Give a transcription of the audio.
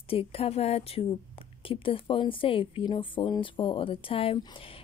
Cover to keep the phone safe. You know, phones fall all the time.